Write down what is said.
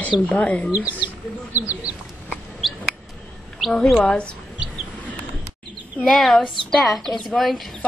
Pressing buttons. Well, he was. Now Speck is going to